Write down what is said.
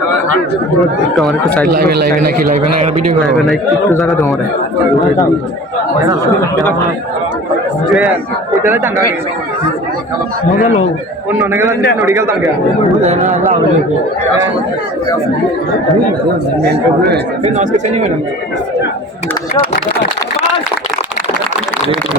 একটু আমার একটু সাইড। লাইভে লাইভে নাকি লাইভে না ভিডিও লাইভে না, একটু একটু জায়গা দাও আমারে। মজা লো। অন্য অনেক।